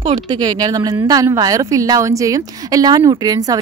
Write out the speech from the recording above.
കൊടുത്തു കഴിഞ്ഞാൽ നമ്മൾ എന്തായാലും വയറ് ഫില്ലാവുകയും ചെയ്യും, എല്ലാ ന്യൂട്രിയൻസും.